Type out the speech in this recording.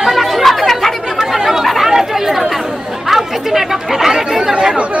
ଆଉ କିଛି ନାହିଁ, ଡକ୍ଟର ଆରେଷ୍ଟ।